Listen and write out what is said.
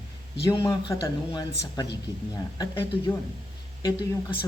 Yung mga katanungan sa paligid niya. At eto yun. Ito yung kasagutan.